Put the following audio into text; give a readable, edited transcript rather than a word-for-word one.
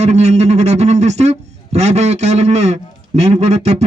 మీ అందరినీ కూడా అభినందిస్తూ రాబోయే కాలంలో నేను కూడా తప్ప.